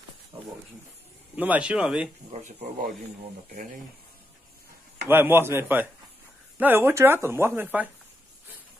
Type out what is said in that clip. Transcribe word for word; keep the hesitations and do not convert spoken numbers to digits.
O baldinho. Não, mas tira uma vez. Agora você põe o baldinho no lombo da perna e... Vai, mostra como é que faz. Não, eu vou tirar tudo. Mostra como é que faz.